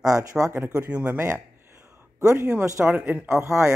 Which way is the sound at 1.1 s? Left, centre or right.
Right.